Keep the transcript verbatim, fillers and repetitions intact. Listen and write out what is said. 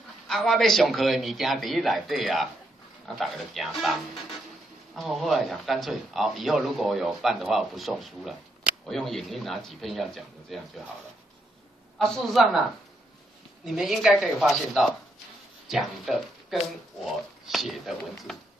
啊，我欲上课的物件伫彼内底啊，啊，逐个都惊动。啊，我后来想，干脆，好，以后如果有办的话，我不送书了，我用影印拿几片要讲的，这样就好了。啊，事实上呢，你们应该可以发现到，讲的跟我写的文字。